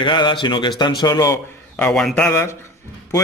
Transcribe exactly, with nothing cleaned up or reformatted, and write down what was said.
Pegadas, sino que están solo aguantadas.